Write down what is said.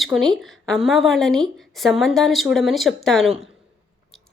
అమ్మ వాళ్ళని సంబంధాలు చూడమని చెప్తాను.